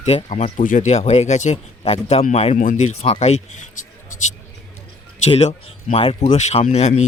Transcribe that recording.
আমার পুজো দেওয়া হয়ে গেছে। একদম মায়ের মন্দির ফাঁকাই ছিল। মায়ের পুরো সামনে আমি।